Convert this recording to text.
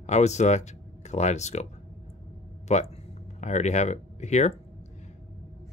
I would select Kaleidoscope, but I already have it here.